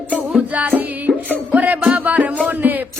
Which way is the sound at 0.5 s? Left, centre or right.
Right.